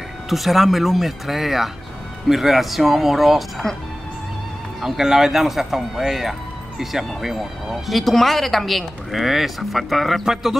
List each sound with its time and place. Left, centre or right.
0.3 s speech: centre
4.8 s speech: centre